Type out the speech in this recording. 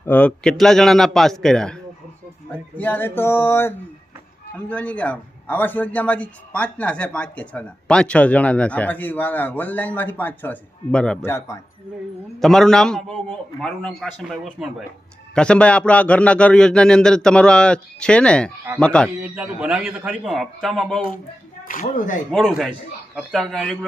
કેટલા જણાના પાસ કર્યા? અત્યારે તો સમજો નહીં કે આવાસ યોજનામાંથી પાંચના છે, પાંચ કે છ ના. 5-6 જણાના છે. આ પછી ઓનલાઈનમાંથી પાંચ છ છે. બરાબર. ચાર પાંચ. તમારું નામ? મારું નામ કાસિમભાઈ ઓસમાનભાઈ. કસમભાઈ, આપણો આ ઘરના ઘર યોજનાની અંદર તમારું આ છે ને મકાન? આ ઘરની યોજના તો બનાવીએ તો ખરી, પણ હપ્તામાં બહુ મોડું થાય. મોડું થાય છે. હપ્તા રેગ્યુલર.